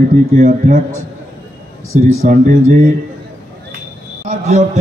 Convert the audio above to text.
Committee के अध्यक्ष श्री सांडिल जी, राज्य और।